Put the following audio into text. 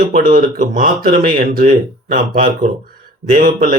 படுவதற்கு மாத்திரமே என்று நாம் பார்க்கிறோம். தேவப்பிள்ளை.